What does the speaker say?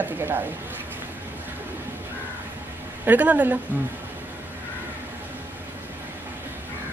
കത്തിക്കട്ടാ. എടുക്കുന്നുണ്ടല്ലോ.